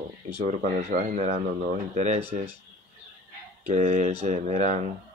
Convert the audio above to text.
Y sobre cuando se va generando nuevos intereses que se generan.